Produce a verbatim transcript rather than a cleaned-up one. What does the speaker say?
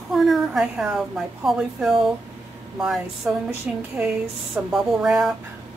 Corner, I have my polyfill, my sewing machine case, some bubble wrap.